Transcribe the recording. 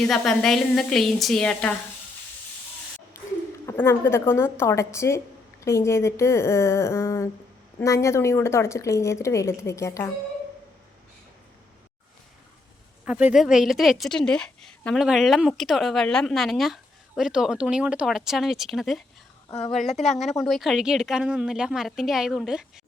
അപ്പോൾ എന്തായാലും ഇന്ന് ക്ലീൻ ചെയ്യാട്ടാ. അപ്പോൾ നമുക്കിതൊക്കെ ഒന്ന് തുടച്ച് ക്ലീൻ ചെയ്തിട്ട്, നനഞ്ഞ തുണി കൊണ്ട് തുടച്ച് ക്ലീൻ ചെയ്തിട്ട് വെയിലത്ത് വെക്കാം കേട്ടോ. അപ്പോൾ ഇത് വെയിലത്ത് വെച്ചിട്ടുണ്ട്. നമ്മൾ വെള്ളം മുക്കി വെള്ളം നനഞ്ഞ ഒരു തുണി കൊണ്ട് തുടച്ചാണ് വെച്ചിരിക്കണത്. വെള്ളത്തിൽ അങ്ങനെ കൊണ്ടുപോയി കഴുകി എടുക്കാനൊന്നും നിന്നില്ല, മരത്തിന്റെ ആയതുകൊണ്ട്.